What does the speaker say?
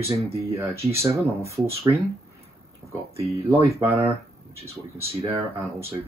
Using the G7 on a full screen, I've got the live banner, which is what you can see there, and also